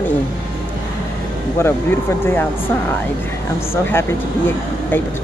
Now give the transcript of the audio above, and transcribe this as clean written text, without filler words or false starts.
What a beautiful day outside. I'm so happy to be able to